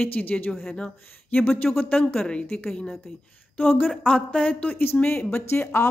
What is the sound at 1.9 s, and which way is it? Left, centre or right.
Speech, centre.